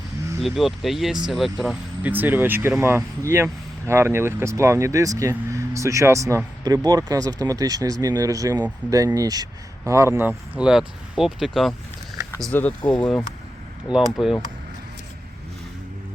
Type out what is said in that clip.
Лебедка є, електропідсилювач керма є, гарні легкосплавні диски, сучасна приборка з автоматичною зміною режиму день-ніч, гарна LED оптика з додатковою лампою.